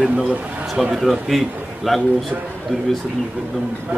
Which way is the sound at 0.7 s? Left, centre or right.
Centre.